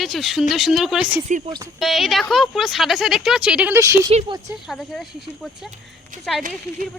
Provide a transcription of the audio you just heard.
সুন্দর সুন্দর করে শিশির পড়ছে। তো এই দেখো পুরো সাদা সাদা দেখতে পাচ্ছ, এটা কিন্তু শিশির পড়ছে, সাদা সাদা শিশির পড়ছে, তো চারিদিকে শিশির।